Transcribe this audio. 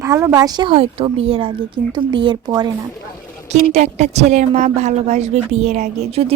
ভালোবাসে হয়তো বিয়ের আগে, কিন্তু বিয়ের পরে না। কিন্তু একটা ছেলের মা ভালোবাসবে বিয়ের আগে। যদি।